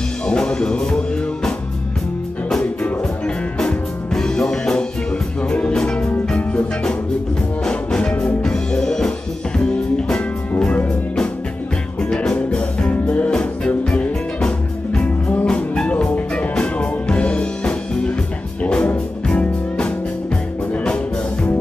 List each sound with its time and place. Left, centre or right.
0.3 s music: centre
2.5 s music: centre
8.1 s music: left
8.4 s music: centre
12.0 s music: centre
20.7 s music: left